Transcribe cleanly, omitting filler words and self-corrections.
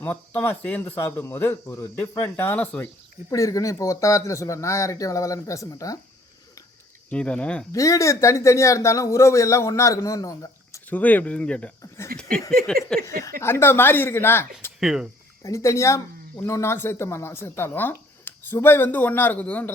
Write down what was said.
மொத்தமாக சேர்ந்து சாப்பிடும்போது ஒரு டிஃப்ரெண்ட்டான சுவை. இப்படி இருக்குன்னு இப்போ ஒத்த வார்த்தையில் சொல்லுவேன். நான் யார்கிட்டையும் வள வளன்னு பேச மாட்டேன். நீ தானே. வீடு தனித்தனியாக இருந்தாலும் உறவு எல்லாம் ஒன்றா இருக்கணும்னுவாங்க. சுவை எப்படி இருக்குன்னு கேட்டேன். அந்த மாதிரி இருக்குண்ணா. தனித்தனியாக ஒன்று ஒன்றா சேர்த்தாலும் சுவை வந்து ஒன்றா இருக்குதுன்ற.